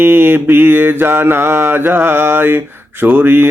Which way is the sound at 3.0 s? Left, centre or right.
Right.